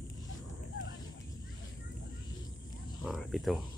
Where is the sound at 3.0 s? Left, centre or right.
Centre.